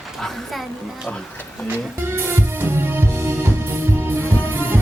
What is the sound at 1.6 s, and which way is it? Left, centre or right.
Music, right.